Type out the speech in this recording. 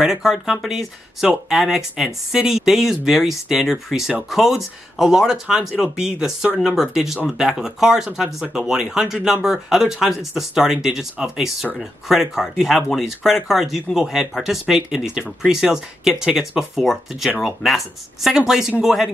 Credit card companies. So Amex and Citi, they use very standard presale codes. A lot of times it'll be the certain number of digits on the back of the card. Sometimes it's like the 1-800 number. Other times it's the starting digits of a certain credit card. If you have one of these credit cards, you can go ahead, participate in these different presales, get tickets before the general masses. Second place you can go ahead and